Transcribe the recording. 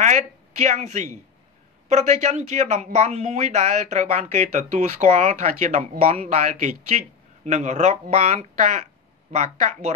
ខេត្តជាងស៊ីប្រទេសចិនជាតំបន់មួយដែលត្រូវបានគេទទួលស្គាល់ថាជាតំបន់ដែលគេជីកនិងរកបានកាក់បាទកាក់បុ